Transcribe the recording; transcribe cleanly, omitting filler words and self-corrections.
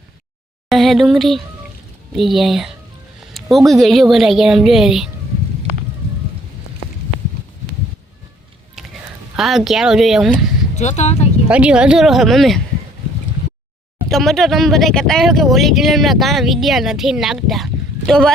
હે ડુંગળી બીજી અહીંયા ઉગી ગઈ જો બધા કે આમ જોઈએ રહી. હા, ક્યારો જોઈએ હું. જોતો હતા કે. હજી અધૂરો હે મમ્મી. તો મિત્રો, તમે બધા કહેતા હો કે ઓલી ચેનલમાં કાંઈ વિદ્યા નથી નાખતા, તો.